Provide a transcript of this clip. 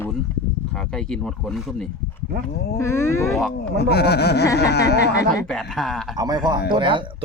0 ขาไก่กินหดขนซุมนี่ บ่ออก มันบ่ออก โอ้ อันนั้น 85 เอาไหมพ่อ ตัวไหน